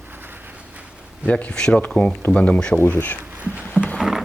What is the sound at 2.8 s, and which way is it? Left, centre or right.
Speech, left.